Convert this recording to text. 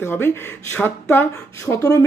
হবে 7টা 17।